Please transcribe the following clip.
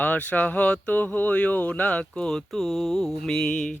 আশাহত হইও না কো তুমি।